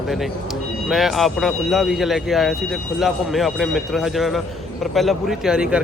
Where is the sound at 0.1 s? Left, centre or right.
Centre.